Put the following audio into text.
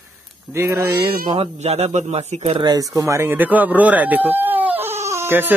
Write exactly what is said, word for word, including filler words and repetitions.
देख रहे हो ये बहुत ज्यादा बदमाशी कर रहा है, इसको मारेंगे। देखो अब रो रहा है, देखो कैसे।